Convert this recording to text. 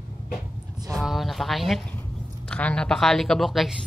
So, napakainit. Saka napakalikabok, guys.